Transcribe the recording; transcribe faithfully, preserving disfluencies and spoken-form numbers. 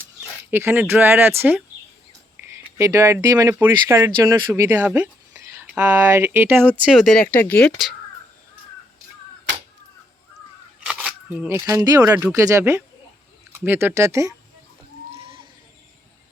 এখানে ড্রয়ার আছে, এই ড্রয়ার দিয়ে মানে পরিষ্কারের জন্য সুবিধে হবে। আর এটা হচ্ছে ওদের একটা গেট, এখান দিয়ে ওরা ঢুকে যাবে ভেতরটাতে।